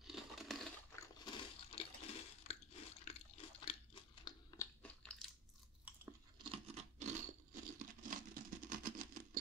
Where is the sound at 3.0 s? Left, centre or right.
Centre.